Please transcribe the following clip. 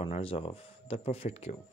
Corners of the perfect cube.